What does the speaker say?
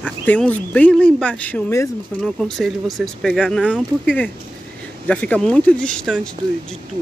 Tem uns bem lá embaixo mesmo, que eu não aconselho vocês pegar não, porque já fica muito distante de tudo.